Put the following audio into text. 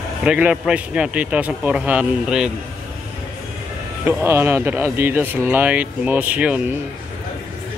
Regular price niya 3,400. So another Adidas Light Motion.